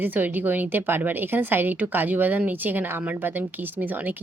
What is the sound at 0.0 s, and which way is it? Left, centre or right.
A woman's voice, right.